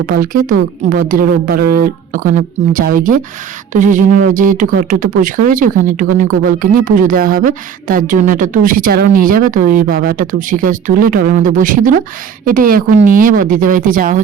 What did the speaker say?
গোপালকে। তো বড়দিরা রোববার ওখানে যাবে গিয়ে, তো সেই জন্য যে একটু ঘরটা তো পরিষ্কার হয়েছে, ওখানে একটুখানি গোপালকে নিয়ে পুজো দেওয়া হবে। তার জন্য একটা তুলসী চারাও নিয়ে যাবে। তো ওই বাবা একটা তুলসী গাছ তুলে টবের মধ্যে বসিয়ে দিল। এটাই এখন নিয়ে বড়দিদের বাড়িতে যাওয়া।